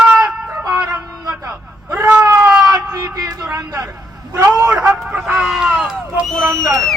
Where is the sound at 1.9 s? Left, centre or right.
Centre.